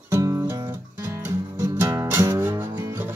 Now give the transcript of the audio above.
(no speech)